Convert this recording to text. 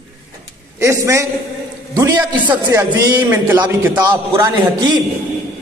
इसमें दुनिया की सबसे अजीम इनकलाबी किताब कुरान हकीम।